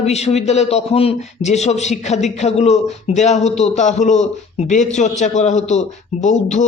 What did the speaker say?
বিশ্ববিদ্যালয়ে তখন যেসব শিক্ষা দীক্ষাগুলো দেওয়া হতো তা হলো বেদ চর্চা করা হতো, বৌদ্ধ।